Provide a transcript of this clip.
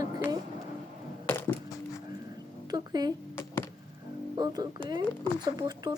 Такий. Такий. Отакий. Це повтор.